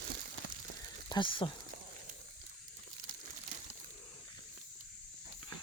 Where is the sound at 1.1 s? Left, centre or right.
Centre.